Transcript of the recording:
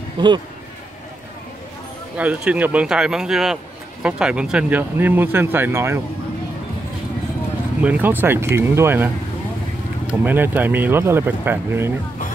อาจจะชินกับเมืองไทยมั้งที่ว่าเขาใส่วุ้นเส้นเยอะนี่วุ้นเส้นใส่น้อยหรอก เหมือนเขาใส่ขิงด้วยนะ ผมไม่แน่ใจมีรสอะไรแปลกๆอยู่ในนี้